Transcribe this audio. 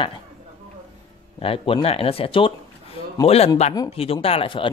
Đấy, quấn lại nó sẽ chốt. Mỗi lần bắn thì chúng ta lại phải ấn.